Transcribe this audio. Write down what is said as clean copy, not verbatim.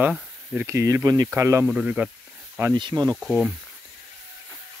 이렇게 일본잎 갈나무를 많이 심어 놓고.